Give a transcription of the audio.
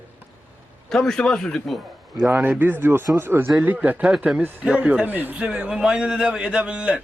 Tam 3 defa süzdük bu. Yani biz diyorsunuz özellikle tertemiz yapıyoruz. Tertemiz. Bize muayene edebilirler.